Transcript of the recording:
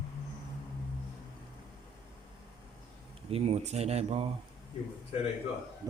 รีโมทใช้ได้บ่ อยู่ใช้ได้ตัว